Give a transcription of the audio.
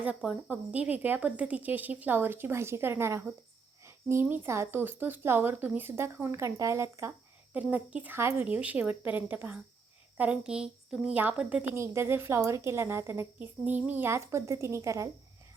आज आपण अगदी वेगळ्या पद्धतीची अशी फ्लॉवरची भाजी करणार आहोत. नेहमीचा तोच तोच फ्लॉवर तुम्हीसुद्धा खाऊन कंटाळलात का? तर नक्कीच हा व्हिडिओ शेवटपर्यंत पहा, कारण की तुम्ही या पद्धतीने एकदा जर फ्लॉवर केला ना तर नक्कीच नेहमी याच पद्धतीने कराल.